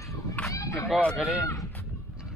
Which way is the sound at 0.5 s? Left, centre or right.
Left.